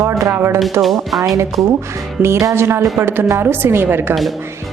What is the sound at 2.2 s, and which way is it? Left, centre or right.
A woman's voice, right.